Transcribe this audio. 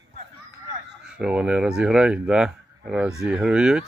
Що вони розіграють, да? Розігрують.